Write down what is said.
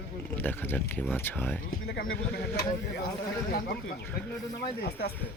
দেখা যাক কি মাছ হয়। আস্তে আস্তে।